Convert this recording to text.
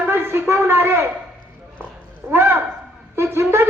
शिकवणारे व ते जिंदगी.